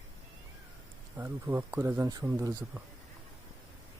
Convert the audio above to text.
আর উপভোগ করে যান সৌন্দর্য।